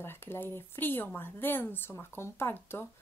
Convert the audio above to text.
Mientras que el aire frío, más denso, más compacto,